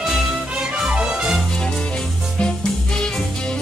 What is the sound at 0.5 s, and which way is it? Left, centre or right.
Music, centre.